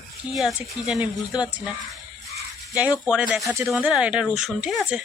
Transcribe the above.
কি আছে কি জানি বুঝতে পারছি না, যাই হোক পরে দেখাচ্ছি তোমাদের। আর এটা রসুন, ঠিক আছে।